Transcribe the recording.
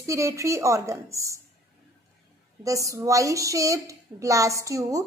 Respiratory organs. This Y-shaped glass tube.